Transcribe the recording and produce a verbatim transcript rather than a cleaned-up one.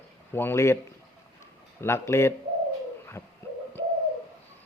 ห่วงเลส ลักเลส ครับ